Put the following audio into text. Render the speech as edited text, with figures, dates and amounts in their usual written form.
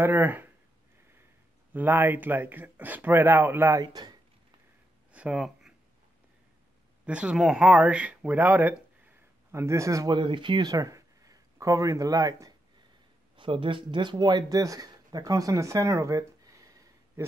Better light, like spread out light. So this is more harsh without it, and this is with the diffuser covering the light. So this white disc that comes in the center of it is